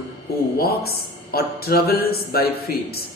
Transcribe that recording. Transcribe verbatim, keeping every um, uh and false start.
who walks or travels by feet.